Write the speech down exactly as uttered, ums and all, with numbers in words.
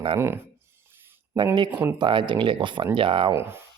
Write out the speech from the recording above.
นั้น ดังนี้คนตายจึงเรียกว่าฝันยาว